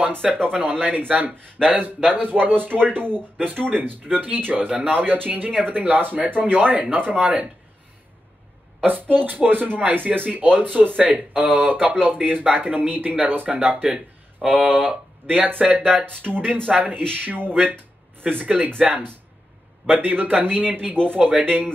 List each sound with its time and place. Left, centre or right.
0.5 s speech: right
4.6 s speech: right
8.8 s speech: right
11.0 s speech: right
14.5 s speech: right
18.4 s speech: right